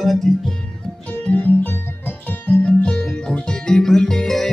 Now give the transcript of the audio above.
Bojeli.